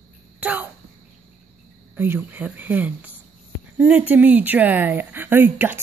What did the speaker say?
No! I don't have hands. Let me try. I got